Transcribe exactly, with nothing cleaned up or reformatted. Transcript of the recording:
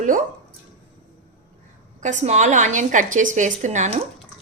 ఒక small onion cut చేసి వేస్తున్నాను.